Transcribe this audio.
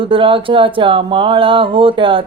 रुद्राक्षाच्या माळा होत्या.